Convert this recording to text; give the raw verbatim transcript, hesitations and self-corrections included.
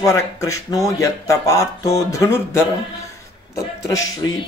Krishno yatta partho dhanurdhara tatra Shri.